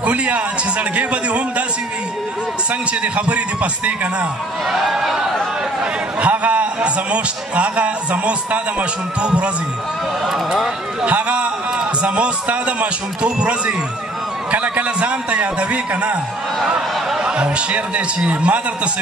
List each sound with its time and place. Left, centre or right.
0.0 s a man's voice: right
2.9 s a man's voice: right
4.6 s speech: centre
6.2 s a man's voice: right
10.2 s speech: centre
11.1 s a man's voice: right
15.9 s a man's voice: right
16.6 s a man's voice: right